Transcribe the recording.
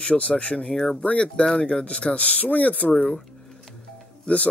Shield section here, bring it down. You're going to just kind of swing it through this.